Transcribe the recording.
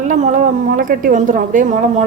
நல்லா முளை கட்டி வந்துடும். அப்படியே முளை.